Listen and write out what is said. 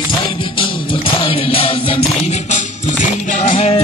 स्वर्ग को उतार ला जमीन पर, तू जिंदा है।